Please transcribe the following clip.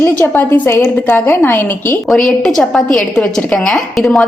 Chilli chapati செய்யறதுக்காக நான் இன்னைக்கு ஒரு 8 சப்பாத்தி எடுத்து வச்சிருக்கேங்க. இது.